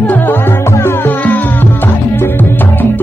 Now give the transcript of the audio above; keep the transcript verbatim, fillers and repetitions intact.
(no speech)